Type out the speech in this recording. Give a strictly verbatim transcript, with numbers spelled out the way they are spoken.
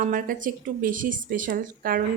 আমার কাছে একটু বেশি স্পেশাল, কারণ।